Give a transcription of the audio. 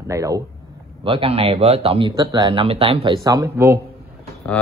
Đầy đủ. Với căn này với tổng diện tích là 58,6 m2.